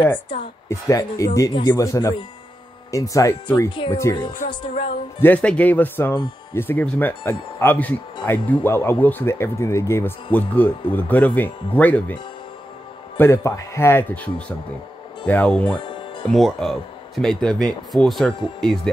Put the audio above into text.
That it's that it didn't give us enough Insight 3 materials. Yes, they gave us some. Yes, they gave us some. Like, obviously, I will say that everything that they gave us was good. It was a good event, great event. But if I had to choose something that I would want more of to make the event full circle, is that.